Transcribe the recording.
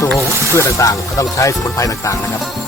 พืชต่างๆ ก็ต้องใช้สมุนไพรต่างๆนะครับ